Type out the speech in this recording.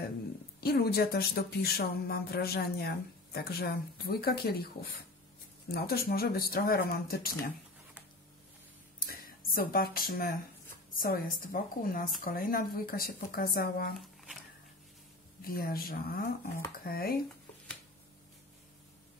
I ludzie też dopiszą, mam wrażenie. Także dwójka kielichów. No też może być trochę romantycznie. Zobaczmy, co jest wokół nas. Kolejna dwójka się pokazała. Wieża, ok.